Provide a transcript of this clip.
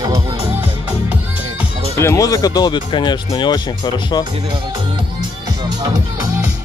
Блин, музыка долбит, конечно, не очень хорошо.